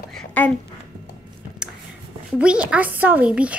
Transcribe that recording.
We are sorry we